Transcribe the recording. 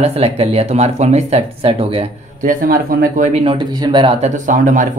Select कर लिया, तो हमारे फ़ोन में सेट हो गया है। तो जैसे हमारे फ़ोन में कोई भी नोटिफिकेशन वगैरह आता है तो साउंड हमारे